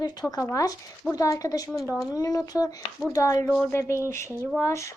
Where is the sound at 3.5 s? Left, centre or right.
Centre.